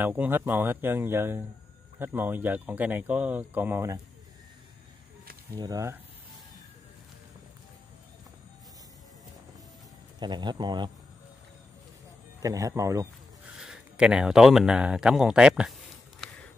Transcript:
Nào cũng hết màu hết trơn, giờ hết màu, giờ còn cây này có còn màu nè. Vô đó. Cái này hết màu không? Cái này hết màu luôn. Cái này hồi tối mình cắm con tép nè.